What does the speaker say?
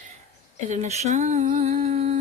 Ito na siya.